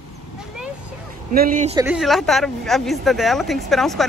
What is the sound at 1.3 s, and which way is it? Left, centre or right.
Speech, right.